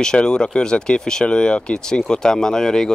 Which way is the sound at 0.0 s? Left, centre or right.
Centre.